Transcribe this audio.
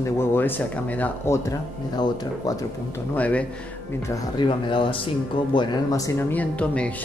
De webOS acá me da otra 4.9, mientras arriba me daba 5. Bueno, el almacenamiento me